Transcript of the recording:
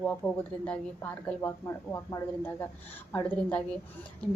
Walk ಹೋಗೋದ್ರಿಂದಾಗಿ, ಪಾರ್ಕಲ್ಲಿ walk ಮಾಡೋದ್ರಿಂದಾಗಿ.